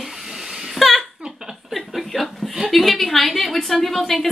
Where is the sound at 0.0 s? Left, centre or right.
Centre.